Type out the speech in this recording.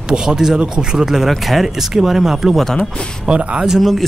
बहुत ही ज़्यादा खूबसूरत लग रहा है। खैर इसके बारे में आप लोग बताना। और आज हम लोग।